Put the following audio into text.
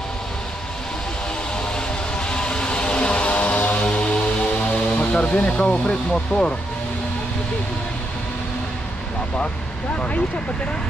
Măcar bine că au oprit motorul. La bar? Da, aici, pe terasă.